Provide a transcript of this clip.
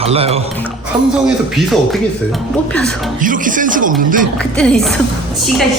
달라요. 삼성에서 비서 어떻게 했어요? 뽑혀서. 이렇게 센스가 없는데? 그때는 있어. 지가.